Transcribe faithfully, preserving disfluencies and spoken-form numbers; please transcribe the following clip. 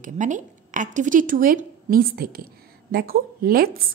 মানে activity two এর নিচ থেকে। দেখো, লেটস।